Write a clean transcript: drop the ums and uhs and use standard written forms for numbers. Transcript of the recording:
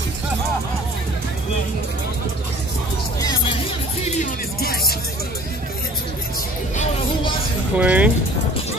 Clean.